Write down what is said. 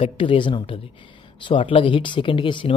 గట్టి రీజన్ ఉంటుంది. సో అట్లాగే హిట్ సెకండ్కి సినిమా.